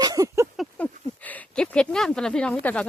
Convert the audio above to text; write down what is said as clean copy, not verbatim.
เก็บเห็ดงามตอนนั้นพี่น้อง มีแต่ดอก